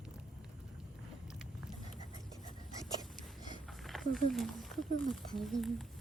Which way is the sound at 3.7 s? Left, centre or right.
Centre.